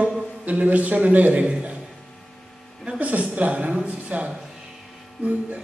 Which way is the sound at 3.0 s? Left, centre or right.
Right.